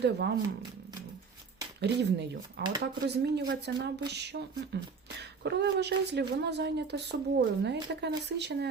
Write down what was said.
Вам рівнею. А отак розмінюватися на аби що. Королева жезлів, вона зайнята собою, в неї таке насичене.